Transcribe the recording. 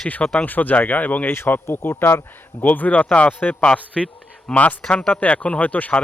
শতাংশ জায়গা এবং এই সব পুকুরটার গভীরতা আছে 5 ফিট, মাঝখানটাতে এখন হয়তো।